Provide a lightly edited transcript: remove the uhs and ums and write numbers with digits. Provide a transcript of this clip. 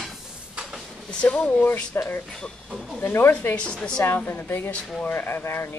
The Civil War starts. The North faces the South in the biggest war of our